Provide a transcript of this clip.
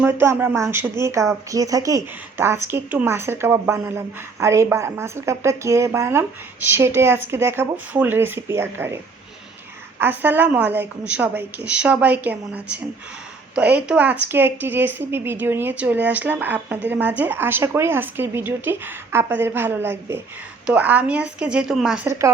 তো আমরা মাংস দিয়ে কাবাব খেয়ে থাকি, তো আজকে একটু মাছের কাবাব বানালাম। আর এই মাছের কাবাবটা কে বানালাম সেটাই আজকে দেখাবো ফুল রেসিপি আকারে। আসসালামু আলাইকুম সবাইকে, সবাই কেমন আছেন? তো এই তো আজকে একটি রেসিপি ভিডিও নিয়ে চলে আসলাম আপনাদের মাঝে। আশা করি আজকের ভিডিওটি আপনাদের ভালো লাগবে। তো আমি আজকে যেহেতু মাছের কাবাব